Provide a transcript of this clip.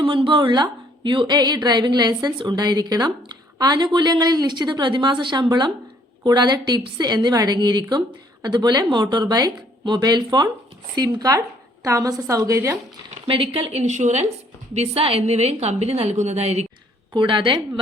മുൻപോ ഉള്ള UAE driving licence ഉണ്ടായിരിക്കണം. ആനുകൂല്യങ്ങളിൽ നിശ്ചിത പ്രതിമാസ ശമ്പളം, കൂടാതെ ടിപ്സ് എന്നിവ അടങ്ങിയിരിക്കും. അതുപോലെ motor bike, mobile phone, SIM card, താമസ സൗകര്യം, medical insurance, visa എന്നിവയും കമ്പനി നൽകുന്നതായിരിക്കും. കൂടാതെ